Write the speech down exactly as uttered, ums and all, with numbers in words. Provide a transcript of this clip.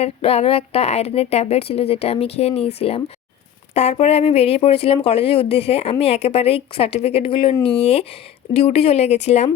আরও একটা আয়রনের ট্যাবলেট ছিল, যেটা আমি খেয়ে নিয়েছিলাম। তারপরে আমি বেরিয়ে পড়েছিলাম কলেজের উদ্দেশ্যে। আমি একেবারেই সার্টিফিকেটগুলো নিয়ে ডিউটি চলে গেছিলাম।